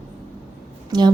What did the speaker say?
ഞാൻ.